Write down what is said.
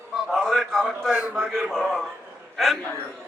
വളരെ കറക്റ്റായിട്ട് ഉണ്ടാക്കിയ ഒരു പടമാണ്. ആൻഡ്